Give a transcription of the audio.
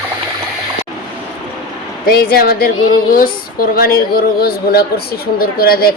তো এই যে আমাদের গরু গোস, কোরবানির গরু গোস ভুনা করছি সুন্দর করে। দেখ।